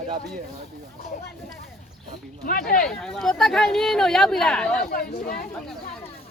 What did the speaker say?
ဒါပြီးရ မထေကိုတက်ခိုင်မြင့်တို့ရောက်ပြီလား။